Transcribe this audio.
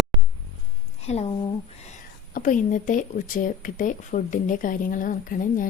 Hello, അപ്പോൾ ഇന്നത്തെ ഉച്ചക്കത്തെ ഫുഡിന്റെ കാര്യങ്ങൾ നോക്കുകയാണ്. ഞാൻ.